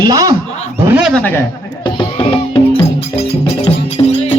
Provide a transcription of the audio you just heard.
ಇಲ್ಲ ದುರ್ಯೋಧನಗ.